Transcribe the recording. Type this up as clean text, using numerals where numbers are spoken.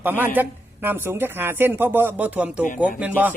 ประมาณจักน้ำสูงจัก5 เซนเพราะบ่ท่วมตัวกบแม่นบ่